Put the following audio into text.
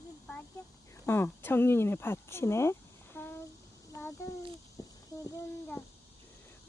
맞아? 어, 정윤이네 밭이네. 나도 기른다.